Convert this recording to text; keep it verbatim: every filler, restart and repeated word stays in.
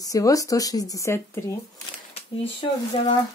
Всего сто шестьдесят три. Еще взяла.